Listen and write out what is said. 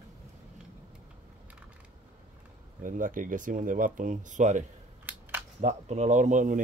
Vedem dacă îi găsim undeva până soare. Da, până la urmă nu ne